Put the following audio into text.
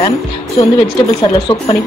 So வந்து vegetables அதில் choke பண்ணிவிட்டு.